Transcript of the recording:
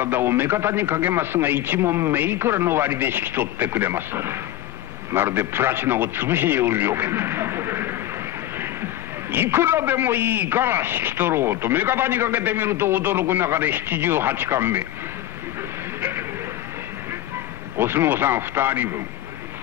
を目方にかけますが、一問目いくらの割で引き取ってくれます。まるでプラチナを潰しに売る条件。いくらでもいいから引き取ろうと目方にかけてみると、驚く中で78貫目。お相撲さん2人分。